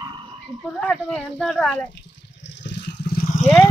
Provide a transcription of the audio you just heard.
ఇప్పుడు రావటమే, ఎంత రాలే. ఏ.